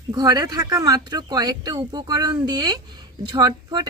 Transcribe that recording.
ঘরে থাকা মাত্র কয়েকটা উপকরণ দিয়ে ঝটফট।